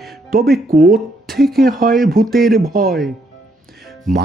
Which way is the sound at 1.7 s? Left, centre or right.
Right.